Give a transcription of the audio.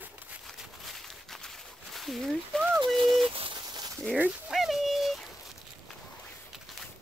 Here's Wally. There's Winnie.